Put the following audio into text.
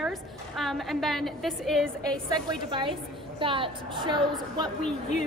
And then this is a Segway device that shows what we use.